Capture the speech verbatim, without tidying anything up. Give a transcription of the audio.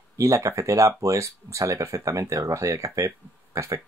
Y la cafetera pues sale perfectamente, os va a salir el café perfecto.